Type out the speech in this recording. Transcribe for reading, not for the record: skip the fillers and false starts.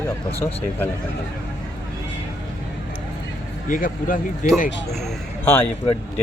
और परसों semifinal final. ये क्या पूरा ही डे नाइट? हाँ, ये पूरा।